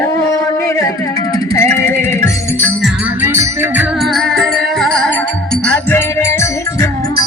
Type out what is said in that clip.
निरंतर नाम तुम्हारा अविरल।